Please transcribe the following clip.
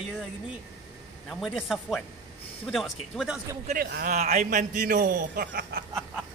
Hari ni nama dia Safwan. Cuba tengok sikit. Cuba tengok sikit muka dia. Ah, Aiman Tino.